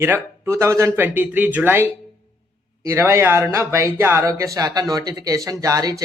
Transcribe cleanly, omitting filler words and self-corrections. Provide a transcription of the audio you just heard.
2023 July 26న వైద్య ఆరోగ్య శాఖ నోటిఫికేషన్ జారీ.